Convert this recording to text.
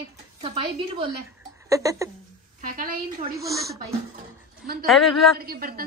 सफाई बिन बोले। खाकाला इन थोड़ी बोले सफाई। मन तो है बेबी। के बर्तन।